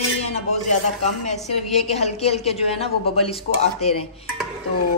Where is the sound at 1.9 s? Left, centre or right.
Centre.